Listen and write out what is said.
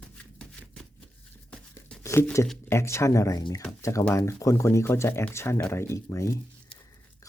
คิดจะ action อะไรไหมครับจักรวาลคนคนนี้เขาจะ action อะไรอีกไหม?